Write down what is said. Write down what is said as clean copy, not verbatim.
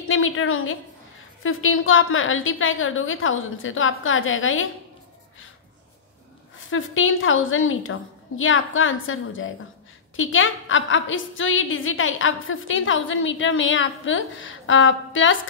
कितने मीटर होंगे? 15 को आप मल्टीप्लाई कर दोगे 1000 से तो आपका आ जाएगा ये 15,000 मीटर, ये आपका आंसर हो जाएगा। ठीक है, अब आप इस जो ये डिजिट आई, अब 15,000 मीटर में आप प्लस।